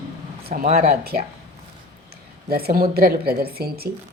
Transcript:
సమారాధ్య. దశముద్రలు ప్రదర్శించి.